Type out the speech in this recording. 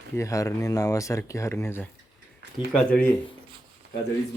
ही हरणी नावासारखी हरणीच आहे. ही काजळी आहे, काजळीच.